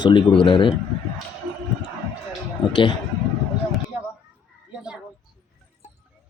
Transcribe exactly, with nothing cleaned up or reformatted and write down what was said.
சொல்லி கொடுக்குறாரு. ஓகே.